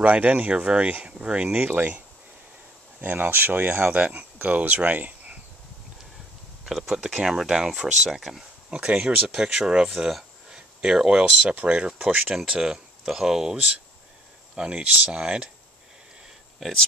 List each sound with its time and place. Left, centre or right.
0.0 s speech: right
1.6 s speech: right
3.9 s speech: right
6.6 s speech: centre
8.7 s speech: centre
10.5 s speech: centre
11.4 s speech: right
12.4 s speech: centre
14.5 s speech: right
16.5 s speech: centre